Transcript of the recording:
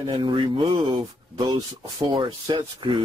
And then remove those four set screws.